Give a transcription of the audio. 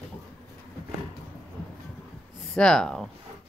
So.